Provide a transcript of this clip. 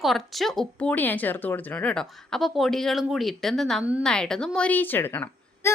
കുറച്ച് ഉപ്പുകൂടി ഞാൻ ചേർത്ത് കൊടുത്തിട്ടുണ്ട് കേട്ടോ. അപ്പോൾ പൊടികളും കൂടി ഇട്ടൊന്ന് നന്നായിട്ടൊന്ന് മൊരിയിച്ചെടുക്കണം. ഇത്.